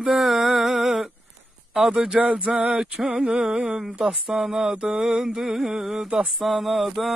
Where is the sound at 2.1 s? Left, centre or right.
Right.